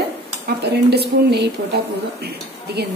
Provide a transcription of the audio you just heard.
அப்போ 2 ஸ்பூன் நெய் போட்டால் போதும். அதிகம்.